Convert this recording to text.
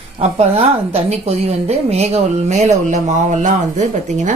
அப்போ தான் அந்த தண்ணி கொதி வந்து மேலே உள்ள மாவெல்லாம் வந்து பார்த்திங்கன்னா.